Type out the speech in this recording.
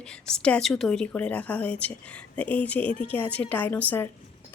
Statue তৈরি করে রাখা হয়েছে। এই যে এদিকে আছে ডাইনোসর।